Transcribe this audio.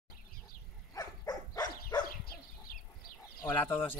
Hola a todos y